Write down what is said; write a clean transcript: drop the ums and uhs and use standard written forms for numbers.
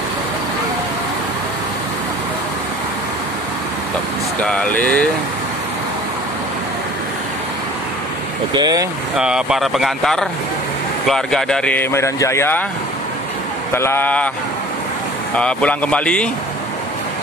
Mantap sekali. Oke, para pengantar keluarga dari Medan Jaya telah pulang kembali.